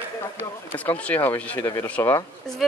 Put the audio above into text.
Skąd przyjechałeś dzisiaj do Wieruszowa? Z